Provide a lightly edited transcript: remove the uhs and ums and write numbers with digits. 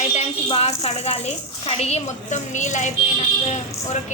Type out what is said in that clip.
5 times బాగా కడగాలి. కడిగి మొత్తం నీళ్ళు అయిపోయినాక వరకు.